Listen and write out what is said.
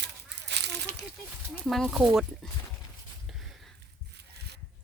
มังคุด